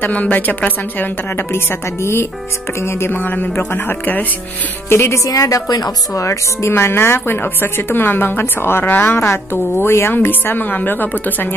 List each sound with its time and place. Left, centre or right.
0.0 s a woman's voice: left
2.8 s speech: left
3.1 s a woman's voice: left
4.8 s speech: left
6.1 s speech: left
6.7 s a woman's voice: left
10.1 s a woman's voice: left